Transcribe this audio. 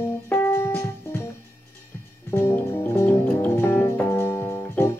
(no speech)